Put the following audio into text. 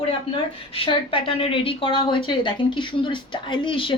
করে আপনার শার্ট প্যাটার্নে রেডি করা হয়েছে। দেখেন কি সুন্দর স্টাইলিশ।